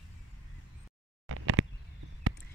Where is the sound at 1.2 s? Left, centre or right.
Right.